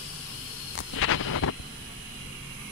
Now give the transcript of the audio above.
(no speech)